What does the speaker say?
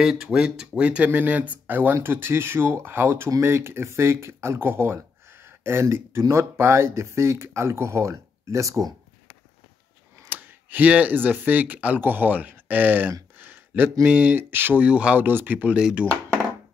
Wait, wait, wait a minute. I want to teach you how to make a fake alcohol, and do not buy the fake alcohol. Let's go. Here is a fake alcohol. Let me show you how those people they do.